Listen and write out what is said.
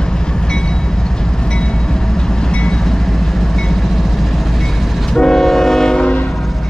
(no speech)